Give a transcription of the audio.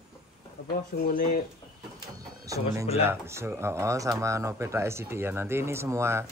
Apa sungune? Sungune oh, sama no PTS sithik ya. Nanti ini semua.